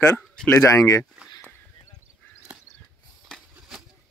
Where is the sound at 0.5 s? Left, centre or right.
Left.